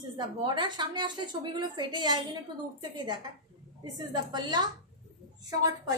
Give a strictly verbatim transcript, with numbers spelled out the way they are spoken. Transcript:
Is the border. সামনে আসলে ছবিগুলো ফেটে যায়, এই জন্য একটু দূর থেকে দেখায়। This is the palla, short.